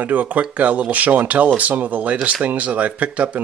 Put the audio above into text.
Do a quick little show and tell of some of the latest things that I've picked up in